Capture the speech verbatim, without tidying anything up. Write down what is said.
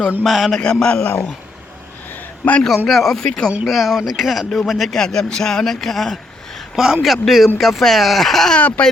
นนมานะคะ บ้านเรา บ้านของเราออฟฟิศของเรานะคะ ดูบรรยากาศยามเช้านะคะ พร้อมกับดื่มกาแฟ ไป